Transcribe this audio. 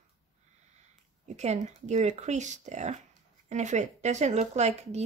You can give it a crease there. And if it doesn't look like